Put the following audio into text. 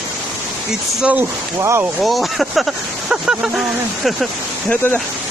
It's so wow. Oh. Ito na.